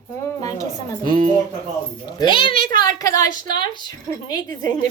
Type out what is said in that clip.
Ben kesemedim. Portakal gibi ha. Evet arkadaşlar. Neydi Zeynep?